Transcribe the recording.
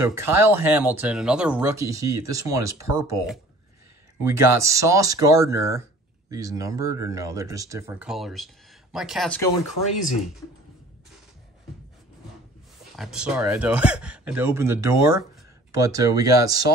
So Kyle Hamilton, another rookie Heat. This one is purple. We got Sauce Gardner. These numbered or no? They're just different colors. My cat's going crazy. I'm sorry, I had to open the door. But we got Sauce.